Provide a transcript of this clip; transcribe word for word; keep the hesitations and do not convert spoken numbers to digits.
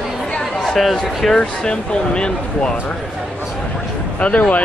It says pure simple mint water. Otherwise,